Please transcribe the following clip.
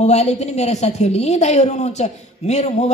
मोबाइलै पनि मेरा साथीहरूले यहीँ दाईहरू हुनुहुन्छ, मेरो मोबाइल।